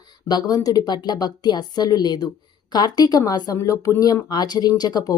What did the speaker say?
భగవంతుడి పట్ల భక్తి అస్సలు లేదు. కార్తీక మాసంలో పుణ్యం ఆచరించకపో.